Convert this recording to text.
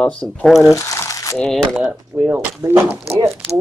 Some pointers, and that will be it.